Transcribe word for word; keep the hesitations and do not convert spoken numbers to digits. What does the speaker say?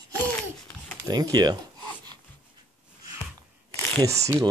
Thank you. Yes, you.